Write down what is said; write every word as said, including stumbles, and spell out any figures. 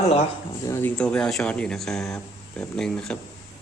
เหรอสิงโตไปเอาช้อนอยู่นะครับแป๊บหนึ่งนะครับ